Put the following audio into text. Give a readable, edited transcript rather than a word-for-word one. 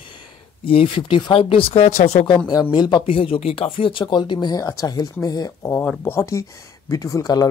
ये 55 डेज का 600 का मेल पपी है, जो कि काफ़ी अच्छा क्वालिटी में है, अच्छा हेल्थ में है और बहुत ही ब्यूटीफुल कलर।